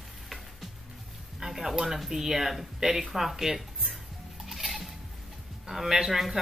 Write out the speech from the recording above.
I got one of the Betty Crockett measuring cups.